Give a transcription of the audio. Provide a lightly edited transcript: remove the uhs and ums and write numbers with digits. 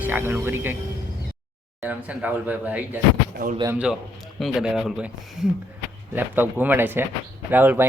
આગળનું કરી ગઈ આમ છે ને રાહુલભાઈ ભાઈ આવી જશે. રાહુલભાઈ આમ જો શું કરે, રાહુલભાઈ લેપટોપ ઘુમાડે છે. રાહુલભાઈ.